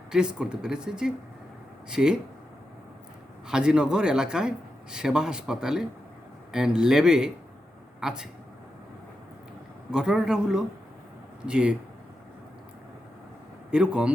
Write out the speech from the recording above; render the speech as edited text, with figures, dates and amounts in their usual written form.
Trace করতে পেরেছে যে সে হাজীনগর এলাকায় সেবা হাসপাতালে অ্যান্ড ল্যাবে আছে। ঘটনাটা হলো যে এরকম।